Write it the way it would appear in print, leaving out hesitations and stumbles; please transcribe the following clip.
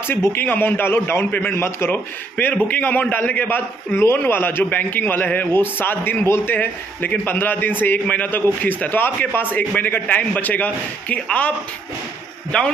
सिर्फ booking amount डालो, down payment मत करो। फिर बुकिंग अमाउंट डालने के बाद लोन वाला जो बैंकिंग वाला है वो 7 दिन बोलते हैं, लेकिन 15 दिन से 1 महीना तक वो खींचता है। तो आपके पास 1 महीने का टाइम बचेगा कि आप डाउन।